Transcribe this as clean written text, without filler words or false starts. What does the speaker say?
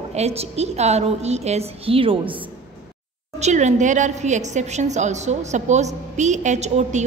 HEROES, heroes. Children, there are few exceptions also. Suppose PHOTO.